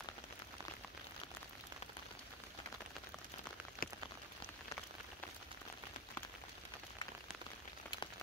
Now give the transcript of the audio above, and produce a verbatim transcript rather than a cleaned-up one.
(no speech)